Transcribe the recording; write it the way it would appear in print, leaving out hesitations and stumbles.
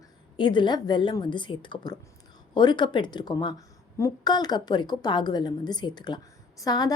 இதில் வெல்லம் வந்து சேர்த்துக்க போகிறோம். ஒரு கப் எடுத்துருக்கோமா, 3/4 கப் வரைக்கும் பாகு வெல்லம் வந்து சேர்த்துக்கலாம். சாதா.